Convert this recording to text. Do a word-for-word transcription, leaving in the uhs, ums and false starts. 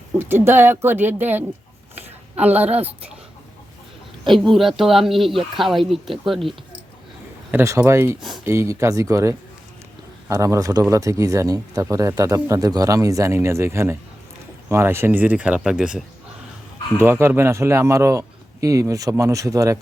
দয়া করে দেন আল্লাহ রাস্তে। এই বুড়া তো আমি ইয়ে খাওয়াই বিক্রি করি। এটা সবাই এই কাজই করে, আর আমরা ছোটোবেলা থেকেই জানি। তারপরে তাদের আপনাদের ঘর আমি জানি না যে এখানে আমার আইসা নিজেরই খারাপ লাগতেছে। দোয়া করবেন। আসলে আমারও কি সব মানুষের তো আর এক।